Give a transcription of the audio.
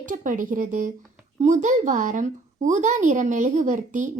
ஏற்றப்படுகிறது. முதல் வாரம் ஊதா நிற மெழுகுவர்த்தி.